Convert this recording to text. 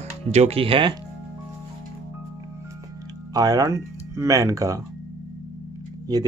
जो कि है आयरन मैन का। ये।